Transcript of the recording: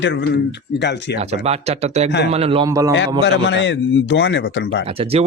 গালছি। আচ্ছা, বাচ্চাটা তো একদম মানে লম্বা লম্বা একবারে মানে দোয়ানের মতন বাট। আচ্ছা, যে।